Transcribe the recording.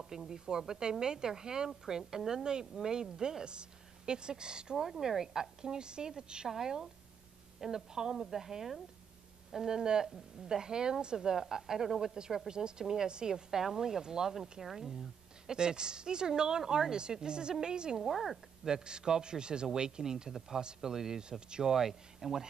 Before, but they made their handprint and then they made this. It's extraordinary. Can you see the child in the palm of the hand? And then the hands of the, I don't know what this represents to me. I see a family of love and caring. Yeah. These are non-artists. This is amazing work. The sculpture says awakening to the possibilities of joy. And what